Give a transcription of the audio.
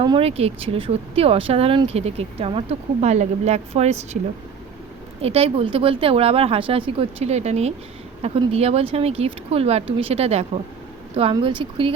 মোড়ে কেক ছিল, সত্যি অসাধারণ খেতে কেকটা, আমার তো খুব ভালো লাগে। ব্ল্যাক ফরেস্ট ছিল। এটাই বলতে বলতে ওরা আবার হাসাহাসি করছিলো এটা নিয়েই। এখন দিয়া বলছে আমি গিফট খুলবো আর তুমি সেটা দেখো। তো আমি বলছি ঠিক।